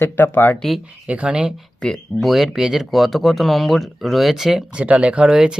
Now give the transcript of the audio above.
প্রত্যেকটা পার্টি এখানে বইয়ের পেজের কত কত নম্বর রয়েছে সেটা লেখা রয়েছে।